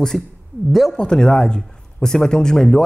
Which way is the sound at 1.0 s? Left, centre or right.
Centre.